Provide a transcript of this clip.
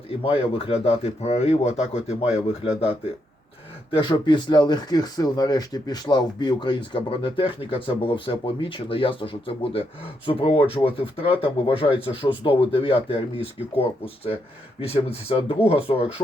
І має виглядати прорив, отак от і має виглядати. Те, що після легких сил нарешті пішла в бій українська бронетехніка, це було все помічено. Ясно, що це буде супроводжувати втратами. Вважається, що знову 9-й армійський корпус, це 82, 46.